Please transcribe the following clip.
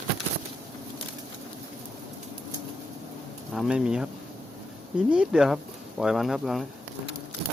น้ำไม่มีครับ มีนิดเดียวครับ ปล่อยมันครับรังนี้